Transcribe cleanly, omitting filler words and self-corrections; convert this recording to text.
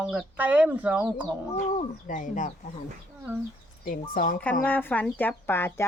ก็เต็มสองของ ได้แล้วทหารเต็มสอง คันว่าฝันจับปลาจับ